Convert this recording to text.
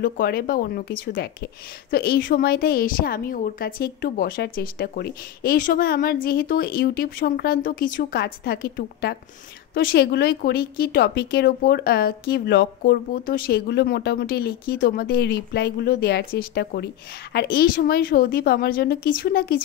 করে বা অন্য কিছু দেখে। তো এই সময়টা এসে আমি ওর কাছে একটু বসার চেষ্টা করি। এই সময় আমার যেহেতু ইউটিউব সংক্রান্ত কিছু কাজ থাকে টুকটাক, তো সেগুলোই করি। কি টপিকের ওপর কি ব্লগ করব, তো সেগুলো মোটামুটি লিখি, তোমাদের রিপ্লাইগুলো দেওয়ার চেষ্টা করি। আর এই সময় সৌদীপ আমার জন্য কিছু না কিছু।